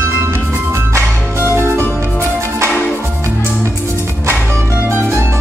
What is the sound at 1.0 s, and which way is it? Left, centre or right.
Music, right.